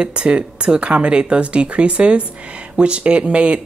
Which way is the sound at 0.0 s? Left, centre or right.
Centre.